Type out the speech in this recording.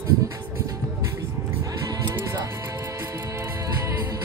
Uza.